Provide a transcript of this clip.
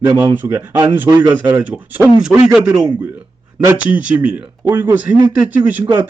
내 마음속에 안소희가 사라지고 송소희가 들어온 거야. 나 진심이야. 이거 생일 때 찍으신 것 같.